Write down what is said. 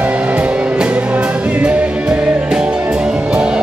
We are the Eggman.